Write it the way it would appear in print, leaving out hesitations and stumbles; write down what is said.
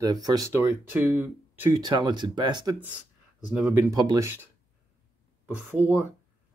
The first story, Two Talented Bastards, has never been published before.